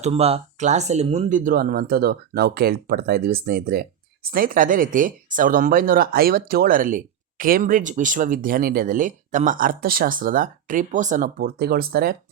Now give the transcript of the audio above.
ತುಂಬ ಕ್ಲಾಸಲ್ಲಿ ಮುಂದಿದ್ರು ಅನ್ನುವಂಥದ್ದು ನಾವು ಕೇಳ್ಪಡ್ತಾ ಇದ್ದೀವಿ ಸ್ನೇಹಿತರೆ. ಅದೇ ರೀತಿ 1957ರಲ್ಲಿ ಕೇಂಬ್ರಿಡ್ಜ್ ವಿಶ್ವವಿದ್ಯಾನಿಲಯದಲ್ಲಿ ತಮ್ಮ ಅರ್ಥಶಾಸ್ತ್ರದ ಟ್ರಿಪೋಸನ್ನು ಪೂರ್ತಿಗೊಳಿಸ್ತಾರೆ.